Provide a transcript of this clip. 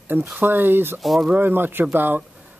And plays are very much about